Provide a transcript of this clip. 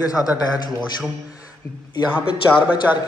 के साथ attach washroom. यहाँ पे 4x4।